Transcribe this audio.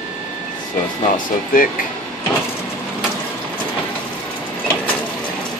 So it's not so thick.